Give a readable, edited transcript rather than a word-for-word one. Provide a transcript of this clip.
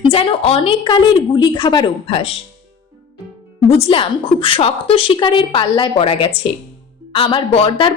যেন অনেক কালের গুলি খাবার অভ্যাস। বুঝলাম খুব শক্ত শিকারের পাল্লায় পড়া গেছে। আমার বর্দার।